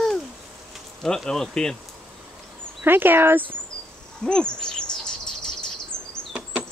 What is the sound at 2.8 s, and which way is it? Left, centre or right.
Speech, right.